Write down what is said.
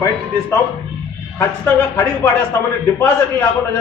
బయటకు తీస్తాం, ఖచ్చితంగా కడిగి పాడేస్తామని డిపాజిట్లు లేకుండా.